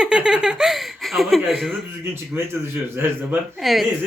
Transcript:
Ama karşınıza düzgün çıkmaya çalışıyoruz her zaman. Evet. Neyse.